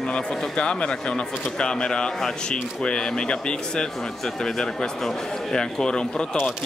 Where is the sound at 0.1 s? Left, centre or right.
Left.